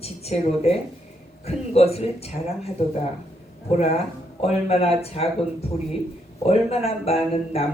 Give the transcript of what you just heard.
지체로 된 큰 것을 자랑하도다. 보라, 얼마나 작은 풀이 얼마나 많은 나무.